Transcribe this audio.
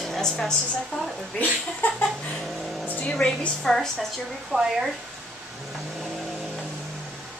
As fast as I thought it would be. Let's do your rabies first. That's your required.